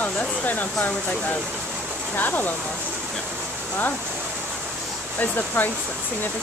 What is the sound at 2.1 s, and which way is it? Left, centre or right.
Speech, left.